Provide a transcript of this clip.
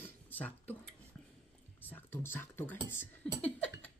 Sakto. Saktong-sakto, guys.